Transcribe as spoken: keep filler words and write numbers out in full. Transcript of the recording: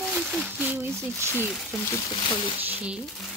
Oh, it's so cute, it's so cheap. Some people call it cheap.